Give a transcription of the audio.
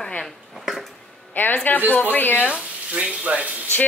For him. Aaron's going to pull for you. Drink like